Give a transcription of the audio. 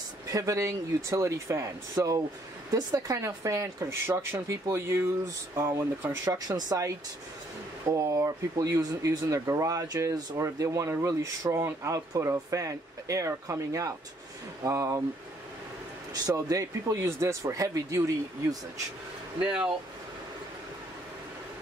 Pivoting utility fan. So this is the kind of fan construction people use when the construction site, or people using their garages, or if they want a really strong output of fan air coming out. So people use this for heavy duty usage. Now,